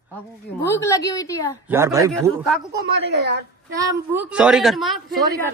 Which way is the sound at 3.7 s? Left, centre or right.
Centre.